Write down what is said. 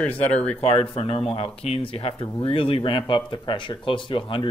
That are required for normal alkenes, you have to really ramp up the pressure close to 100